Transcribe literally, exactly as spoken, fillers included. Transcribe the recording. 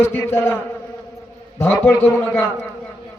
व्यवस्थित चला, धावपळ करू नका.